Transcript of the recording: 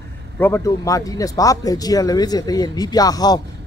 Roberto Martinez ပါ။ ဘယ်ဂျီယံလက်ရွေးစင်အသင်းရဲ့နည်းပြဟောင်း။